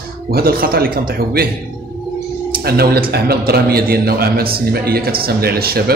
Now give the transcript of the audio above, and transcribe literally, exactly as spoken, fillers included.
وهذا الخطأ اللي كنطيحوا به، أن ولات الأعمال الدرامية ديالنا والأعمال السينمائية كتعتمد على الشباب.